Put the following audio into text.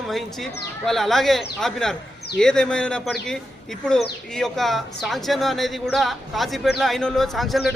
వహించి వాళ్ళు అలాగే ఆపినారు. ఏదేమైనప్పటికీ ఇప్పుడు ఈ యొక్క శాంక్షన్ అనేది కూడా కాజీపేటలో అయిన వాళ్ళు శాంక్షన్.